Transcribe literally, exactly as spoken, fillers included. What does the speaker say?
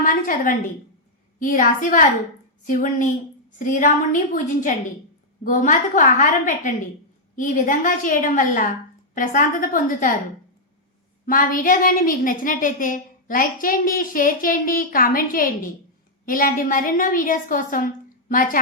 నామాన్ని చదవండి. ఈ రాశివారు శివుణ్ణి, శ్రీరాముణ్ణి పూజించండి. గోమాతకు ఆహారం పెట్టండి. ఈ విధంగా చేయడం వల్ల ప్రశాంతత పొందుతారు. మా వీడియో కానీ మీకు నచ్చినట్టయితే లైక్ చేయండి, షేర్ చేయండి, కామెంట్ చేయండి. ఇలాంటి మరెన్నో వీడియోస్ కోసం మా.